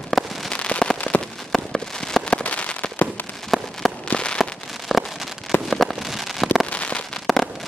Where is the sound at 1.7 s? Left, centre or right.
Centre.